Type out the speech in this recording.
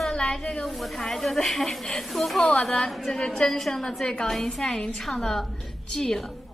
来这个舞台就在突破我的就是真声的最高音，现在已经唱到 G 了。